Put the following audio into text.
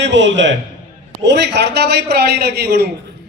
بولدا ہے، اوہ وی کھڑدا بائی پرالی دا کی بنو۔